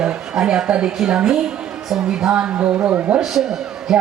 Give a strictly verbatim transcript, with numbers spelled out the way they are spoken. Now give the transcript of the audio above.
आणि आता देखील आम्ही संविधान गौरव वर्ष. ह्या.